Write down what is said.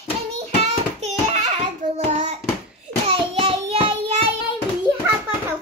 And we have to have a look. Yeah, yeah, yeah, yeah, yeah. We have a house.